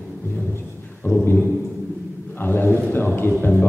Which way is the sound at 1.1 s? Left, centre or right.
Left.